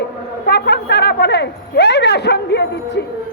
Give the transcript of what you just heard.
তখন তারা বলে এই রেশন দিয়ে দিচ্ছি।